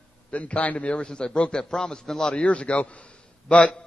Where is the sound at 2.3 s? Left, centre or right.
Left.